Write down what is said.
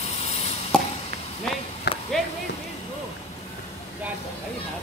नहीं, wait wait wait bro.